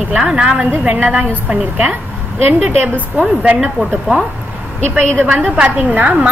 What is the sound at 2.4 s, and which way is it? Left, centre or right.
A woman's voice, right.